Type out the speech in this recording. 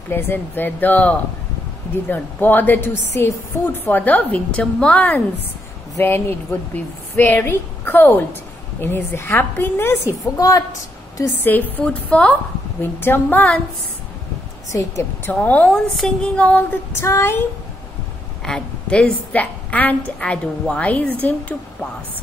Pleasant weather. He did not bother to save food for the winter months when it would be very cold. In his happiness, he forgot to save food for winter months. So he kept on singing all the time. At this, the ant advised him to pass.